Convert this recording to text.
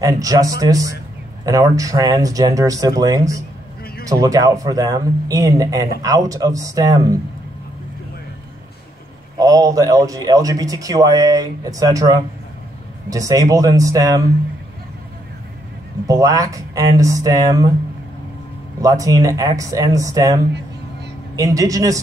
And justice and our transgender siblings, to look out for them in and out of STEM. All the LGBTQIA, etc., disabled in STEM, black and STEM, Latinx and STEM, indigenous.